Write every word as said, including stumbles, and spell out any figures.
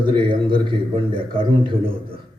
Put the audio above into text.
सदरे, अंगरखे, बंड्या काढून ठेवलं होतं.